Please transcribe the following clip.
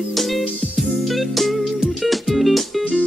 (no speech)